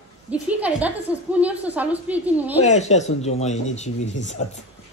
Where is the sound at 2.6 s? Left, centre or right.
Centre.